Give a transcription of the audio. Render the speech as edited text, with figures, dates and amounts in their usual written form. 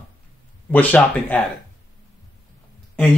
was shopping at it. And